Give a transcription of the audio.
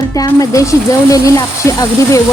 त्यामध्ये शिजवलेली लापशी अगदी व्यवस्थित.